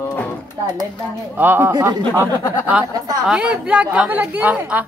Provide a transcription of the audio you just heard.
Talent lang eh. Vlog ka palagi.